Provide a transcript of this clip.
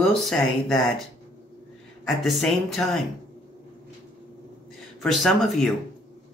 Will say that at the same time, for some of you,